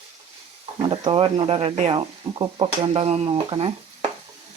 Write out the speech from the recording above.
നമ്മുടെ തോരനൂടെ റെഡിയാവും. നമുക്ക് ഉപ്പൊക്കെ ഉണ്ടോയെന്നൊന്ന് നോക്കണേ.